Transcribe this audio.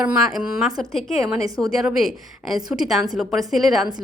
মাসের থেকে মানে সৌদি আরবে ছুটিতে আনছিল, পরে ছেলেরা আনছিল।